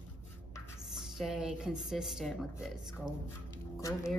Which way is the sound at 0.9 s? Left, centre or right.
Centre.